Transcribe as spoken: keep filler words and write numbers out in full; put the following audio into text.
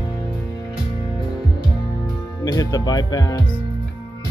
I'm gonna hit the bypass.